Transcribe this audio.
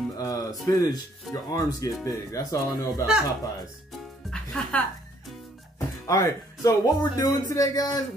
Spinach, your arms get big. That's all I know about Popeyes. All right, so what we're doing today, guys,